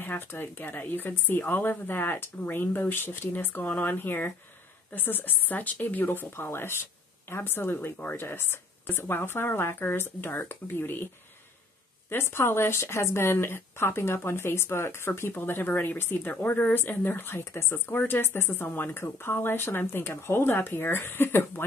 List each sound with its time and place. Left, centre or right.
0.0 s speech: left
12.1 s speech: left